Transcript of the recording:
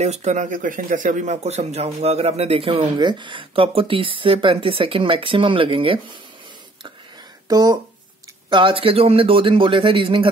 उस तरह के क्वेश्चन जैसे अभी मैं आपको समझाऊंगा, अगर आपने देखे हुए होंगे तो आपको 30 से 35 सेकंड मैक्सिमम लगेंगे। तो आज के जो हमने 2 दिन बोले थे रीजनिंग।